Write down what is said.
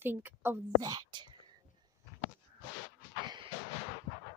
Think of that?